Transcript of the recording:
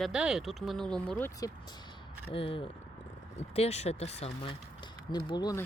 Виглядає. Тут в минулому році теж те саме. Не було.